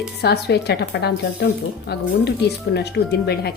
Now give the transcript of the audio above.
ಸಾಸಿವೆ ಚಟಪಟ ಅಂತ ಹೇಳ್ತಾ ಉಂಟು. ಹಾಗೂ 1 ಟೀ ಸ್ಪೂನಷ್ಟು ಉದ್ದಿನಬೇಳೆ.